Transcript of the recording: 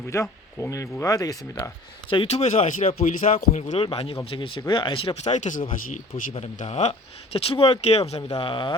그죠? 019가 되겠습니다. 자, 유튜브에서 RC라이프 124 019를 많이 검색해 주시고요. RC라이프 사이트에서도 보시기 바랍니다. 자, 출고할게요. 감사합니다.